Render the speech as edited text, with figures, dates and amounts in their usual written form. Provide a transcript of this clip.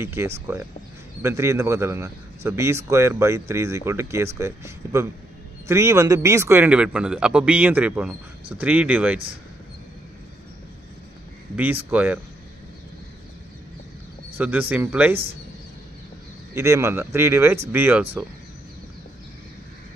K square. இப்போ 3 இந்த பக்கம் தள்ளுங்க. So b square by 3 is equal to k square. இப்போ 3 வந்து பி ஸ்கொயரையும் டிவைட் பண்ணுது, அப்போ பியும் 3 பண்ணும். So 3 divides b square. So this implies இதே மாதிரி தான் 3 divides b also.